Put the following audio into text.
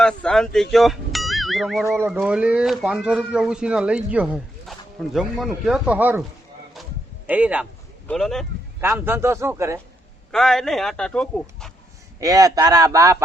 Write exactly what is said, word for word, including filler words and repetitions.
શાંતિ કયો. દીકરો મારો ઓલો ડોલી પાંચસો રૂપિયા ઉછીના લઈ ગયો હે, પણ જમવાનું કે તો સારું. હરિરામ. બોલો ને. કામ ધંધો શું કરે? કાંઈ નહીં, આટા ઠોકું. એ તારા બાપ.